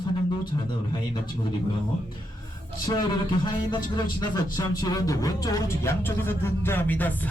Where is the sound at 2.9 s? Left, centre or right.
Centre.